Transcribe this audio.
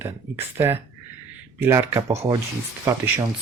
XT. Pilarka pochodzi z 2000.